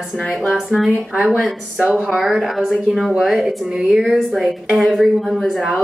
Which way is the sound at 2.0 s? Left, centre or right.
Centre.